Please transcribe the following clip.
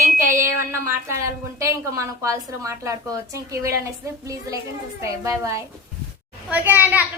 ఇంకా ఏమన్నా మాట్లాడాలనుకుంటే ఇంకా మనం కాల్స్ లో మాట్లాడుకోవచ్చు. ఇంక ఈ వీడియో అనేసి please like and subscribe. Bye bye. Okay అండి, అక్కడ.